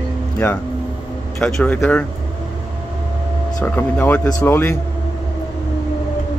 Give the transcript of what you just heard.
Yeah, catch it right there. Start coming down with it slowly.